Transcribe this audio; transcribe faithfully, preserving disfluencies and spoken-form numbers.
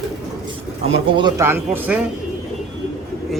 আমার কবুতর টান পড়ছে। এই।